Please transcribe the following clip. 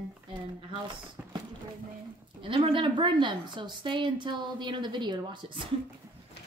And a house. And then we're gonna burn them, so stay until the end of the video to watch this.